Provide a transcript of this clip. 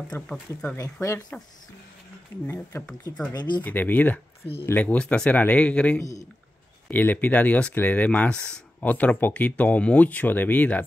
Otro poquito de fuerzas, otro poquito de vida. Y de vida. Sí. Le gusta ser alegre. Sí. Y le pide a Dios que le dé más, otro poquito o mucho de vida.